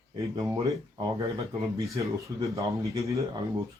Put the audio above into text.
এই নম্বরে আমাকে একটা কোনো বিষের ওষুধের দাম লিখে দিলে আমি ওষুধ।